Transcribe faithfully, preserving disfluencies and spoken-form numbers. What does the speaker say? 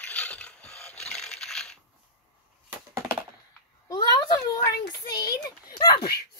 Well, that was a boring scene.